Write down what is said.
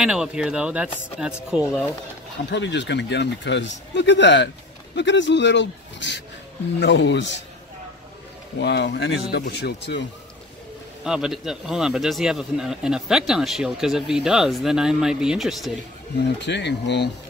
Up here though. That's cool though. I'm probably just gonna get him because look at that. Look at his little nose. Wow, and he's a double shield too. Oh, but hold on. But does he have an effect on a shield? Because if he does, then I might be interested. Okay, well,